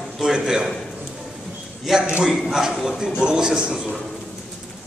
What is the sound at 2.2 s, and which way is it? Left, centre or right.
A man's voice, centre.